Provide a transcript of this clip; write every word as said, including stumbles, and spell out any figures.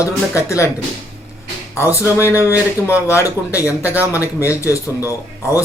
పదునున్న కత్తి లాంటిది. అవసరమైన మేరకి వాడుకుంటే ఎంతగా మనకి మేలు చేస్తుందో.